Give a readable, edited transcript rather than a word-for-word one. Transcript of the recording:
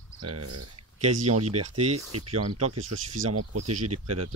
quasi en liberté, et puis en même temps qu'elle soit suffisamment protégée des prédateurs.